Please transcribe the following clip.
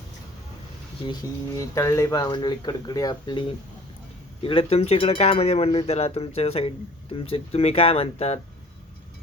ही ही तळले पहा मंडळी कडकडे आपली. इकडे तुमच्या इकडे काय म्हणजे मंडळी त्याला तुमच्या साईड तुमचे तुम्ही काय म्हणतात?